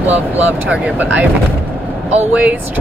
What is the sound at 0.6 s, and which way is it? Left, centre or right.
Speech, right.